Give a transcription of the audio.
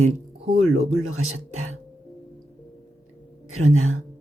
고을로 물러가셨다. 그러나